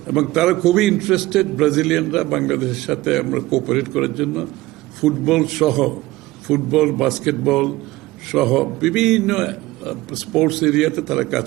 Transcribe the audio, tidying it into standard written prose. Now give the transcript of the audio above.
এবং তারা খুবই ইন্টারেস্টেড ব্রাজিলিয়ানরা বাংলাদেশের সাথে আমরা কোঅপারেট করার জন্য। ফুটবল সহ, ফুটবল, বাস্কেটবল সহ বিভিন্ন স্পোর্টস এরিয়াতে তারা কাজ।